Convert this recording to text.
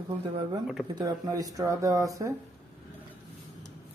খুলতে পারবেন। ভিতরে আপনার স্ট্র দেওয়া আছে।